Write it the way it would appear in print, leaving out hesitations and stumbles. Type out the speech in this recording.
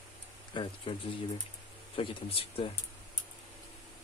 Evet, gördüğünüz gibi soketimiz çıktı.